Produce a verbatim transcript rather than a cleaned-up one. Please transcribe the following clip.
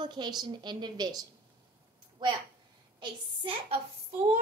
Multiplication and division. Well, a set of four